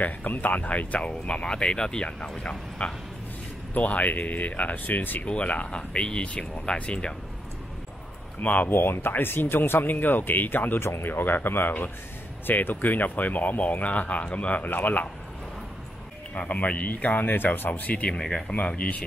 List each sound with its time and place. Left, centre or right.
0.0 s speech: left
3.7 s speech: left
5.2 s speech: left
6.2 s speech: left
6.6 s speech: left
8.4 s speech: left
8.6 s speech: left
9.1 s speech: left
10.8 s speech: left
14.6 s speech: left
16.3 s speech: left
17.6 s speech: left
18.1 s speech: left
18.5 s speech: left